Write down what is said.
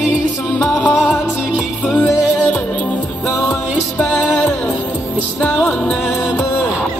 Piece of my heart to keep forever. The way it's better, it's now or never.